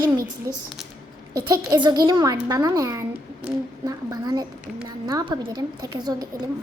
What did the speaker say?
Mi itilir? Tek ezogelin vardı. Bana ne yani? Bana ne, ne yapabilirim? Tek ezogelim.